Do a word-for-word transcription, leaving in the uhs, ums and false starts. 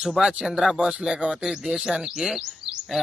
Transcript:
సుభాష్ చంద్రబోస్ లేకపోతే ఈ దేశానికి.